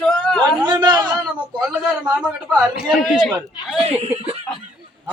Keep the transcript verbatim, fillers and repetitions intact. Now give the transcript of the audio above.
ஒண்ணுமே இல்ல, நம்ம கொள்ளக்கார மாமா கிட்ட போய் அருமையா பேசுவாரு.